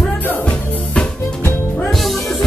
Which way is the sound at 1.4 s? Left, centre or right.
Left.